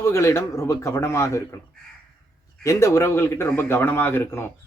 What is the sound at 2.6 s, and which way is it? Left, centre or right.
A man's voice, left.